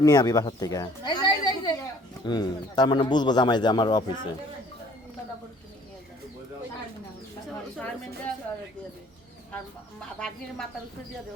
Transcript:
নিয়ে আবি বাসার থেকে। তার মানে বুঝবো জামাই যে আমার অফ হয়েছে। আর বাগনির মাথার উপরে দিয়ে।